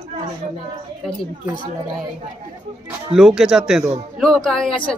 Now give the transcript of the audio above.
हमें पहले भी केस लड़ा है। लोग क्या चाहते हैं तो अब? लोग ऐसा।